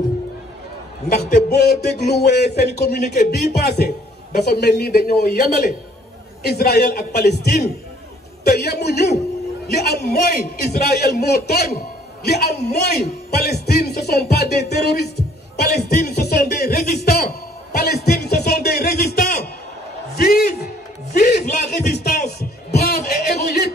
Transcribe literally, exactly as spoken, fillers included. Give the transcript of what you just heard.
Ndaxte boo dégluwee seen communiqué bii passé, dafa mel ni dañoo yemale Israël ak Palestine, te yemuñu. Li am mooy Israël moo tooñ. Li am mooy Palestine, ce sont pas des terroristes. Palestine, ce sont des résistants. Palestine, ce sont des résistants. Vive, vive la résistance brave et héroïque.